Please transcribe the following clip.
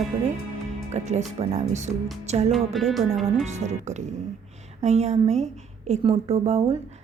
આપણે કટલેસ બનાવીશું. ચાલો આપણે બનાવવાનું શરૂ કરીએ. અહીંયા મેં એક મોટો બાઉલ.